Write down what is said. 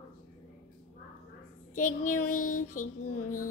Chicken wing, chicken wing.